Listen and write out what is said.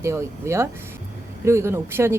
되어 있고요. 그리고 이건 옵션이.